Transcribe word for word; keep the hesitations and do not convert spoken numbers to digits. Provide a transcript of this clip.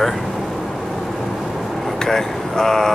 Okay. Uh,